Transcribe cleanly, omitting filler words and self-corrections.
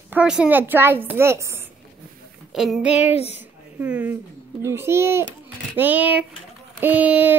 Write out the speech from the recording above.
Person that drives this. And there's, you see it? There. And